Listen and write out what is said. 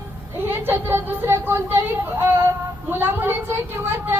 हे छत्र दुसऱ्या कोणत्याही मुला मुलीचे किंवा त्या.